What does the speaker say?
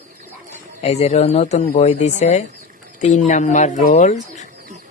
এই যে নতুন বই দিছে, 3 নাম্বার রোল।